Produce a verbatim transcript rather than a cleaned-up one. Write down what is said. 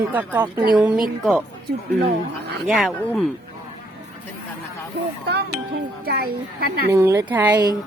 ก็กอกนิวมิโกะ จุดหล่อ ย่าอุ้ม ถูกต้องถูกใจขนาด หนึ่งฤทัย